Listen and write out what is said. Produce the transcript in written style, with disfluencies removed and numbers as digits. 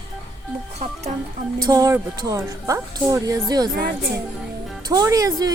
Bu Kaptan Amerika. Thor bu, Thor. Bak, Thor yazıyor Nerede zaten. yazıyor? Thor yazıyor.